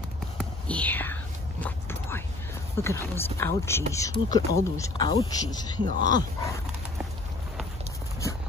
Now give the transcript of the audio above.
Yeah. Good boy. Look at all those ouchies. Look at all those ouchies. Yeah.